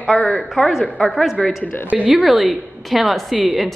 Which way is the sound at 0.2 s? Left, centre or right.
Centre.